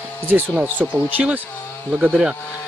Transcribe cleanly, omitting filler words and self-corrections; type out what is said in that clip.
Здесь у нас все получилось. Благодаря